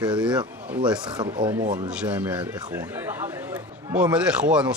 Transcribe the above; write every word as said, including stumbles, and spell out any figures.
زكريا. الله يسخر الأمور للجميع الاخوان. المهم الاخوان.